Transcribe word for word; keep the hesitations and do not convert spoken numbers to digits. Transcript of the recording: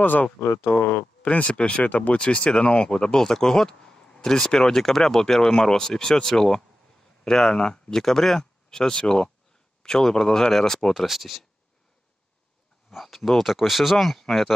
Морозов, то в принципе все это будет цвести до Нового года. Был такой год, тридцать первого декабря был первый мороз, и все цвело. Реально, в декабре все цвело. Пчелы продолжали расплод растить. Вот. Был такой сезон, это.